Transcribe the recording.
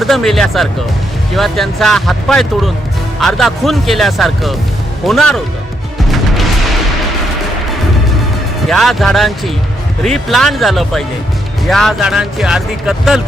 अर्ध मेल्यासारखं किंवा त्यांचा हातपाय तोडून अर्धा खून केल्यासारखं होणार होतं. या झाडांची रिप्लांट झालं पाहिजे. या झाडांची अर्धी कत्तल.